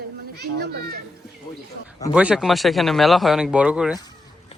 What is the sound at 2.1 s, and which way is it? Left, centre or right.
Speech, centre.